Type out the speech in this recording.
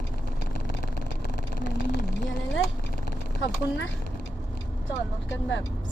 ไม่เห็นมีอะไรเลย ขอบคุณนะ จอดรถกันแบบ